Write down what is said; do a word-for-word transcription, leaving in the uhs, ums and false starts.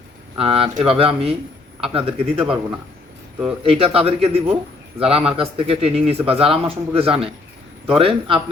আর এভাবে আমি আপনাদেরকে দিতে পারবো না। তো এইটা তাদেরকে দিব যারা আমার কাছ থেকে ট্রেনিং নিয়েছে বা যারা আমার সম্পর্কে জানে। ধরেন আপনি।